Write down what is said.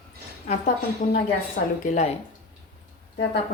आता आपण पुन्हा गॅस चालू केला आहे. त्यात आपण